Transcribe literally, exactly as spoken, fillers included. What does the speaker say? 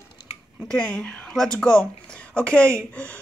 Okay, let's go. Okay.